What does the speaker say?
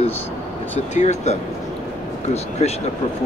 It's a tirtha, because Krishna performed.